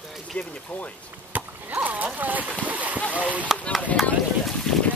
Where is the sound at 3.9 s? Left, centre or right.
Left.